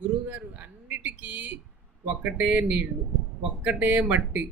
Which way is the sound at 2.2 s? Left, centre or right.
Right.